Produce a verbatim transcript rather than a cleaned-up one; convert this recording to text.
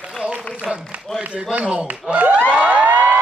大家好，早晨，我係謝君豪。